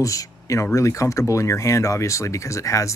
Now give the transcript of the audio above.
You know, really comfortable in your hand, obviously, because it has